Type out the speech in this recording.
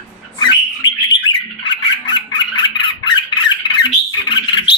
(no speech)